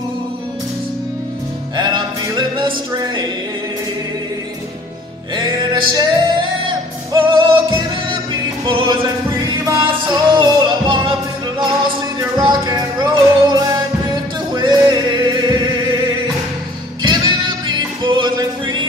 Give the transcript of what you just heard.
And I'm feeling the strain. Ain't a shame. Oh, give me the beat, boys, and free my soul. I wanna be lost in your rock and roll and drift away. Give me the beat, boys, and free.